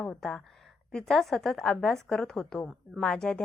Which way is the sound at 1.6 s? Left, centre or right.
Centre.